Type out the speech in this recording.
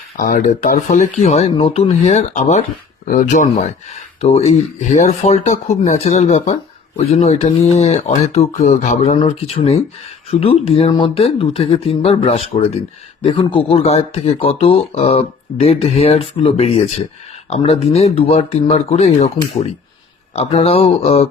আর তার ফলে কি হয়, নতুন হেয়ার আবার জন্মায়। তো এই হেয়ার ফলটা খুব ন্যাচারাল ব্যাপার, ওই জন্য এটা নিয়ে অহেতুক ঘাবড়ানোর কিছু নেই। শুধু দিনের মধ্যে 2 থেকে 3 বার ব্রাশ করে দিন। দেখুন কোকোর গায়ের থেকে কত ডেড হেয়ার্সগুলো বেরিয়েছে। আমরা দিনে দুবার তিনবার করে এরকম করি। আপনারাও।